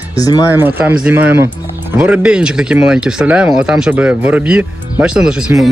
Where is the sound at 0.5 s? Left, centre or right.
Centre.